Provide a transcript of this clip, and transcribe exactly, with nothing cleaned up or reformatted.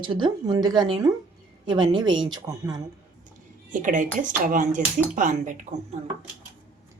చూద్దాం. ముందుగా నేను ఇవన్నీ వేయించుకుంటున్నాను. ఇక్కడైతే స్టవ్ ఆన్ చేసి పాన్ పెట్టుకుంటున్నాను.